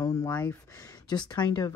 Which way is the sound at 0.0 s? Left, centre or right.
Centre.